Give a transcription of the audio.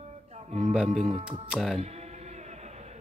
Imbambe ngocicane.